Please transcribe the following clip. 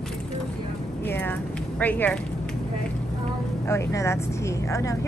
Yeah, right here. Okay. Oh wait, no, that's tea. Oh no, here.